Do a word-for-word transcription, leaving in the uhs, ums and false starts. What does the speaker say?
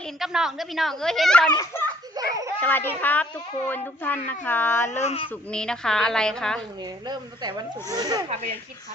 ลินกับน้องเด้อพี่น้องเอ้ยเห็นบอนี่ สวัสดีครับทุกคนทุกท่านนะคะ เริ่มสุกร์นี้นะคะอะไรคะ เริ่มตั้งแต่วันศุกร์นี้ค่ะไปยังคิด